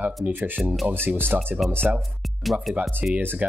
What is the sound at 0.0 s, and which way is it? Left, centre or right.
Speech, right.